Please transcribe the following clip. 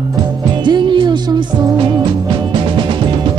De new chansons.